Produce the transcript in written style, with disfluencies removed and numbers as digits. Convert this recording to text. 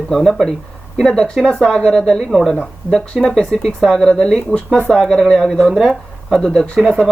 ಪ್ರಯತ್ನವನ್ನು ಪಡಿ. ಇನ್ನು ದಕ್ಷಿಣ ಸಾಗರದಲ್ಲಿ ನೋಡೋಣ. ದಕ್ಷಿಣ ಪೆಸಿಫಿಕ್ ಸಾಗರದಲ್ಲಿ ಉಷ್ಣ ಸಾಗರಗಳು ಯಾವಿದಾವೆ ಅಂದ್ರೆ ಅದು ದಕ್ಷಿಣ.